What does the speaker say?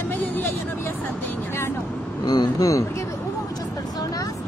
Al mediodía ya no había salteñas. Ya no. Porque hubo muchas personas.